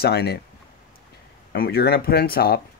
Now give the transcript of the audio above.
Sign it. And what you're going to put on top